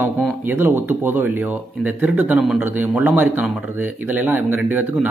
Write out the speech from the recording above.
எதில் ஒத்து போதோ இல்லையோ, இந்த திருட்டுத்தனம் பண்ணுறது, முள்ள மாதிரித்தனம் பண்ணுறது, இதிலெல்லாம் இவங்க ரெண்டு பேர்த்துக்கும்.